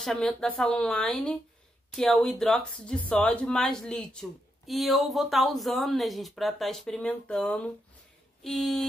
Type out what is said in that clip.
Relaxamento da Salon Line, que é o hidróxido de sódio mais lítio. E eu vou estar usando, né, gente, pra estar experimentando. E